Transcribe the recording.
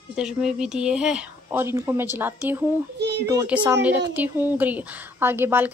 इधर में भी दिए हैं और इनको मैं जलाती हूँ, डोर के सामने रखती हूँ, आगे बाल।